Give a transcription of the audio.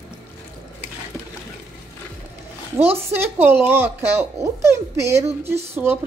Você coloca o tempero de sua